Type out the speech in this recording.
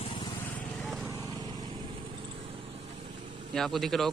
ये आपको दिख रहा हो।